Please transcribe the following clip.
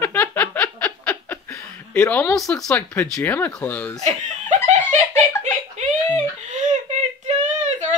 It almost looks like pajama clothes. It does. Or